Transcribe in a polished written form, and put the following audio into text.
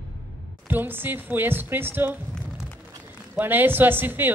Tumsifu Yesu Kristo. Bwana Yesu asifiwe.